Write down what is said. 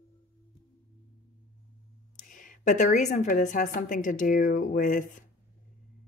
But the reason for this has something to do with